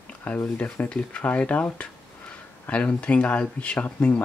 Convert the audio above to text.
I will definitely try it out. I don't think I'll be sharpening my